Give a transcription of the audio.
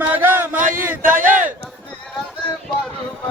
மகமாயி தாயே.